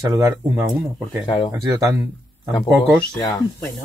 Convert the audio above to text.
Saludar uno a uno, porque han sido tan pocos. Ya. Bueno.